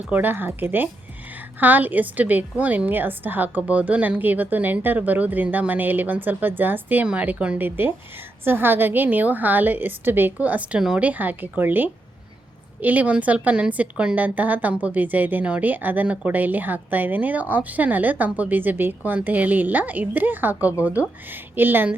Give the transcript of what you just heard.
ಕೂಡ ಹಾಕಿದೆ. ಹಾಲು ಎಷ್ಟು ಬೇಕು ನಿಮಗೆ ಅಷ್ಟು ಹಾಕೋಬೋದು. ನನಗೆ ಇವತ್ತು ನೆಂಟರು ಬರೋದ್ರಿಂದ ಮನೆಯಲ್ಲಿ ಒಂದು ಸ್ವಲ್ಪ ಜಾಸ್ತಿಯೇ ಮಾಡಿಕೊಂಡಿದ್ದೆ. ಸೊ ಹಾಗಾಗಿ ನೀವು ಹಾಲು ಎಷ್ಟು ಬೇಕು ಅಷ್ಟು ನೋಡಿ ಹಾಕಿಕೊಳ್ಳಿ. ಇಲ್ಲಿ ಒಂದು ಸ್ವಲ್ಪ ನೆನೆಸಿಟ್ಕೊಂಡಂತಹ ತಂಪು ಬೀಜ ಇದೆ ನೋಡಿ, ಅದನ್ನು ಕೂಡ ಇಲ್ಲಿ ಹಾಕ್ತಾ ಇದ್ದೀನಿ. ಇದು ಆಪ್ಷನಲ್, ತಂಪು ಬೀಜ ಬೇಕು ಅಂತ ಹೇಳಿ ಇಲ್ಲ, ಇದ್ದರೆ ಹಾಕೋಬೋದು, ಇಲ್ಲಾಂದರೆ.